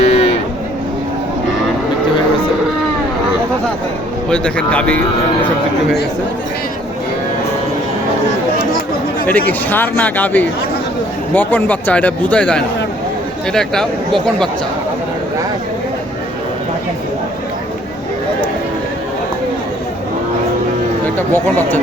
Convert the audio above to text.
বিক্রি হয়ে গেছে। ওই দেখেন গাভী, এগুলো সব বিক্রি হয়ে গেছে। এটা কি ষাঁড় না গাভী? বকন বাচ্চা, এটা বোঝাই যায় না। এটা একটা বকন বাচ্চা। একটা বকন বাচ্চা।